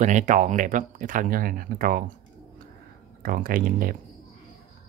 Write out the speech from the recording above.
Cái này tròn đẹp lắm, cái thân cái này nè, nó tròn tròn cây nhìn đẹp.